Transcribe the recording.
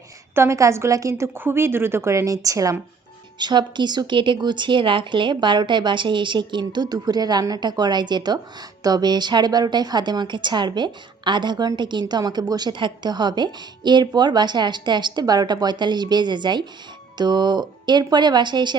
তো আমি কাজগুলো কিন্তু খুবই দ্রুত করে নিচ্ছিলাম। সব কিছু কেটে গুছিয়ে রাখলে 12টায় বাসায় এসে কিন্তু দুপুরে রান্নাটা করাই যেত। তবে 12:30টায় ফাতেমাকে ছাড়বে, আধা ঘন্টা কিন্তু আমাকে বসে থাকতে হবে। এরপর বাসায় আসতে আসতে 12টা 45 বেজে যায়। তো এরপরে বাসায় এসে।